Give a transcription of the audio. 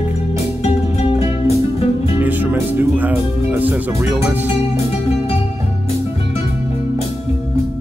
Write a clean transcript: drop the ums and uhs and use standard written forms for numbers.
Instruments do have a sense of realness.